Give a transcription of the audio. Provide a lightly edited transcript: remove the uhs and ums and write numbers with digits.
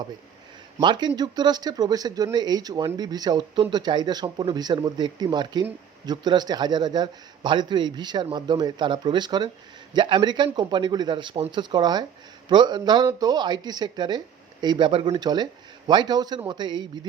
হবে। মার্কিন যুক্তরাষ্ট্রে প্রবেশের জন্য H-1B visa অত্যন্ত চাহিদা সম্পন্ন ভিসার মধ্যে একটি। মার্কিন যুক্তরাষ্ট্রে হাজার হাজার ভারতীয় এই ভিসার মাধ্যমে তারা প্রবেশ করেন, যা আমেরিকান কোম্পানিগুলি দ্বারা স্পন্সর করা হয়। প্রধানত IT সেক্টরে এই ব্যাপারগুলি চলে। হোয়াইট হাউসের মতে এই বিধি।